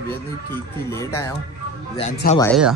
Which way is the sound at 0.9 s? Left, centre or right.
Centre.